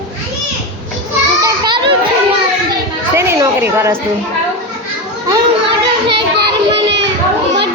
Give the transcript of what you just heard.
હું તો કરું છું નોકરી. શેની નોકરી કરસ તું? હું મોટરસાઇકલ મને.